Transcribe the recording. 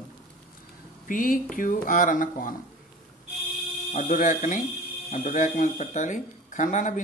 PQR అన్న కోణం అడ్డురేఖని అడ్డురేఖ మీద పెట్టాలి. ఖండన.